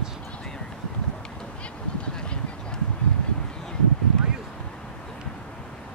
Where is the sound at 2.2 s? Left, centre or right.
Centre.